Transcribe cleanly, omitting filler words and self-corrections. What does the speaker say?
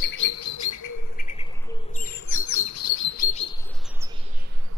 (no speech)